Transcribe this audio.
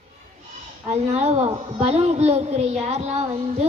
அதனால பலூனுக்குள்ளே இருக்கிற ஏர்லாம் வந்து.